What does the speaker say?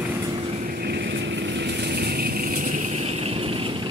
(no speech)